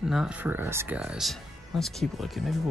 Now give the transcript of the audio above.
Not for us guys. Let's keep looking. Maybe we'll